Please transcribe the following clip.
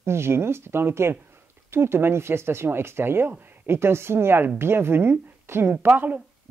hygiéniste dans lequel toute manifestation extérieure est un signal bienvenu qui nous parle.